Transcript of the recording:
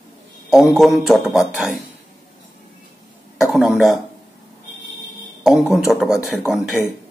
অঙ্কন চট্টোপাধ্যায়। এখন আমরা অঙ্কন চট্টোপাধ্যায়ের কণ্ঠে।